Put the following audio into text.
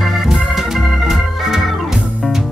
(no speech)